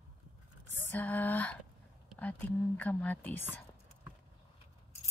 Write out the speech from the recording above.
Sa ating kamatis.